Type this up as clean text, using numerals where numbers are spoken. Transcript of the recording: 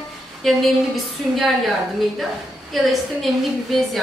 Ya nemli bir sünger yardımıyla ya da işte nemli bir bez.